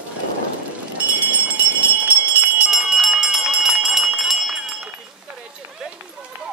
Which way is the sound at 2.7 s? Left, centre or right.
Centre.